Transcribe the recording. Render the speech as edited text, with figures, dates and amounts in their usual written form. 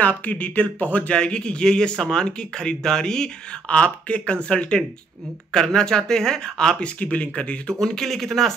आपकी डिटेल पहुंच जाएगी कि ये सामान की खरीदारी आपके कंसल्टेंट करना चाहते हैं, आप इसकी बिलिंग कर दीजिए। तो उनके लिए कितना।